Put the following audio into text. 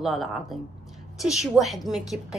الله العظيم حتى شي واحد ما كيبقى.